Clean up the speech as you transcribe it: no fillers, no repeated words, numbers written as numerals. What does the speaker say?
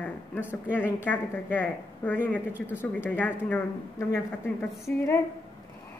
Non sto qui a elencarli perché quello lì mi è piaciuto subito, gli altri non mi hanno fatto impazzire.